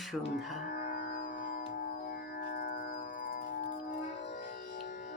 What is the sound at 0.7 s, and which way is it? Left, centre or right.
Music, left.